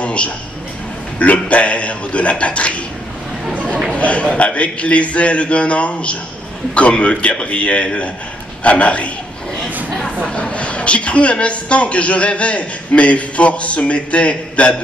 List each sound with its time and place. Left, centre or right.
0.0 s a sound: left
1.2 s a man's voice: left
4.0 s a man's voice: left
10.3 s a man's voice: left